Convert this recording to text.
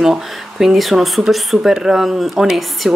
Quindi sono super super onesti.